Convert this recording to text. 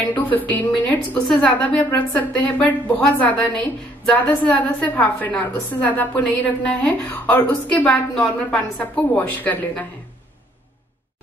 10 to 15 minutes, उससे ज़्यादा भी आप रख सकते हैं बट बहुत ज़्यादा नहीं, ज़्यादा से ज़्यादा सिर्फ half an hour, उससे ज़्यादा आपको नहीं रखना है। और उसके बाद नॉर्मल पानी से आपको वॉश कर लेना है।